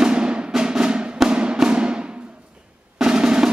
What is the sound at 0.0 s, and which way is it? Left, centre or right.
Music, centre.